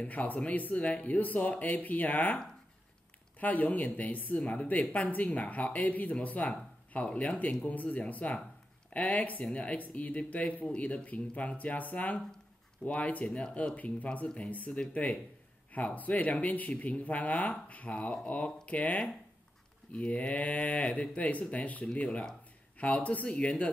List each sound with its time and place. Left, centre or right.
0.0 s speech: left
3.3 s speech: left
13.7 s speech: left